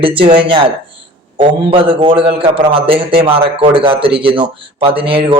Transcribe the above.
പിടിച്ചു കഴിഞ്ഞാൽ 9 ഗോളുകൾക്കപ്പുറം അദ്ദേഹത്തെയും ആ റെക്കോർഡ് കാത്തിരിക്കുന്നു. 17.